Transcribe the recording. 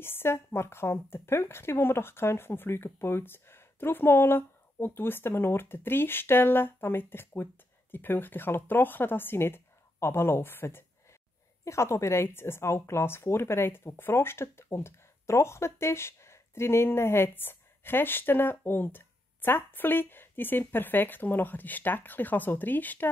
Weißen, markanten Pünktchen, die man doch kennt vom Flügelpilz, draufmalen und es an Ort reinstellen, damit ich gut die Pünktchen trocknen kann, dass sie nicht runterlaufen. Ich habe hier bereits ein Altglas vorbereitet, das gefrostet und getrocknet ist. Drinnen hat es Kästen und Zäpfchen, die sind perfekt, wo man nachher die Steckchen so reinstellen kann.